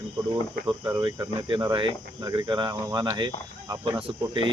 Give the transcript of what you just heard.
कडून कठोर कारवाई करण्यात येणार आहे. नागरिकांना आव्हान आहे, आपण असं कुठेही.